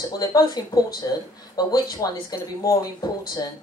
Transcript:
Well, they're both important, but which one is going to be more important?